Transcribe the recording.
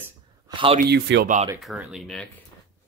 How do you feel about it currently, Nick?